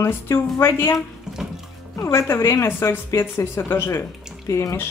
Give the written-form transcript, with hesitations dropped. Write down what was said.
Полностью в воде. В это время соль, специи, все тоже перемешаю.